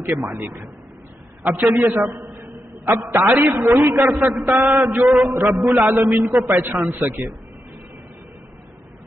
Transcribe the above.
के मालिक है। अब चलिए साहब, अब तारीफ वही कर सकता जो रब्बुल आलमीन को पहचान सके।